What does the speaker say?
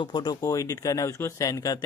Photo को edit करना है उसको सेंड करते।